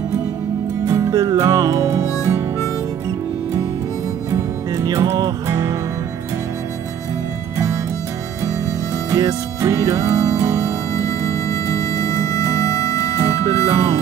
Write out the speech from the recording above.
belongs in your heart. Yes, freedom belongs.